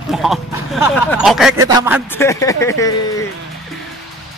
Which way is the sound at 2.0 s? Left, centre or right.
Centre.